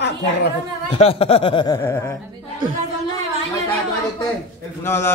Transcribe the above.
Con razón. No,